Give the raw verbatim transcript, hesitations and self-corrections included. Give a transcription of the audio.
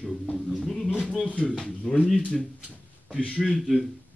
Будут вопросы, звоните, пишите.